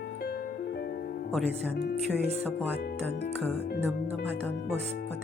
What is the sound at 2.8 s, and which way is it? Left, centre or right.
Speech, left.